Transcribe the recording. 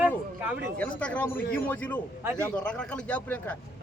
Comedy. ఇన్స్టాగ్రాములు, ఈమోజీలు, రకరకాల యాప్లు ఇంకా.